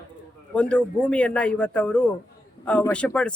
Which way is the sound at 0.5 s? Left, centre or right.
Centre.